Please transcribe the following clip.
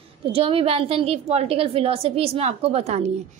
तो Jeremy Bentham की political philosophy इसमें आपको बतानी है।